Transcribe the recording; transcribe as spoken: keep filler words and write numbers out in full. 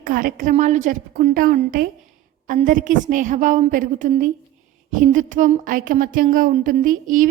కార్యక్రమాలు జరుపుకుంటూ ఉంటే అందరికీ స్నేహభావం పెరుగుతుంది, హిందుత్వం ఐకమత్యంగా ఉంటుంది. ఈ.